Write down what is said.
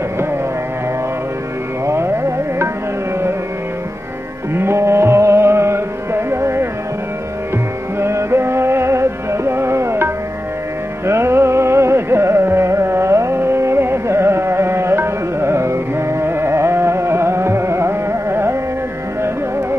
(no speech)